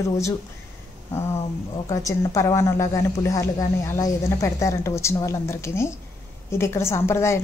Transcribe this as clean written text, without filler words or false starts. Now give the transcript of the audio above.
రోజు ఒక చిన్న పరవానంలా కానీ పులిహారలు కానీ అలా ఏదైనా పెడతారంట వచ్చిన వాళ్ళందరికీ. ఇది ఇక్కడ సాంప్రదాయం.